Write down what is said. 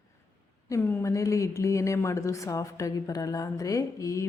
ನಿಮ್ಮ ಮನೇಲಿ ಇಡ್ಲಿ ಏನೇ ಮಾಡೋದು ಸಾಫ್ಟಾಗಿ ಬರಲ್ಲ ಅಂದರೆ ಈ